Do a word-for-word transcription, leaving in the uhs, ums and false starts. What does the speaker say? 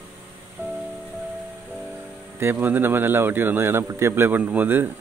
Tape வந்து நம்ம நல்லா ஒட்டிக்கிடணும். ஏன்னா புட்டி அப்ளை பண்ணும்போது.